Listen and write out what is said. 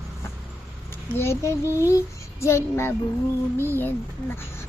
ജനനീ ജന്മഭൂമി എന്ന.